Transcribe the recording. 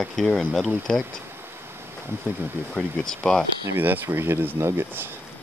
Back here in Metaltech, I'm thinking it'd be a pretty good spot. Maybe that's where he hid his nuggets.